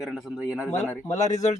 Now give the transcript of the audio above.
करणार समजा येणारे जाणारे? मला रिझल्ट.